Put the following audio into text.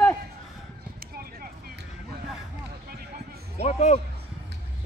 White ball.